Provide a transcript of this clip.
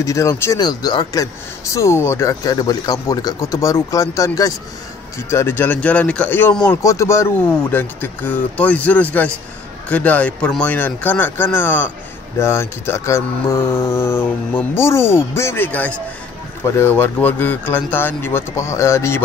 Di dalam channel The Arklan. So, The Arklan ada balik kampung dekat Kota Bharu, Kelantan guys. Kita ada jalan-jalan dekat Aeon Mall Kota Bharu dan kita ke Toys R Us guys, kedai permainan kanak-kanak, dan kita akan memburu Beyblade guys kepada warga-warga Kelantan di Batu Pahat, di